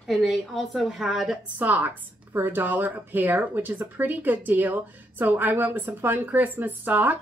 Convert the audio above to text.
And they also had socks for $1 a pair, which is a pretty good deal. So I went with some fun Christmas socks.